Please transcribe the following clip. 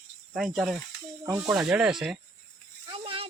ત્રણ ચાર કંકોડા જડે છે.